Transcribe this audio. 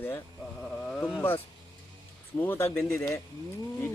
ತುಂಬಾ ಸ್ಮೂತ್ ಆಗಿ ಬೆಂದಿದೆ.